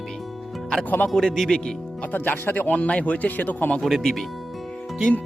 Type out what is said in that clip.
আর ক্ষমা করে দিবে কি? অর্থাৎ যার সাথে অন্যায় হয়েছে সে তো ক্ষমা করে দিবে। কিন্তু।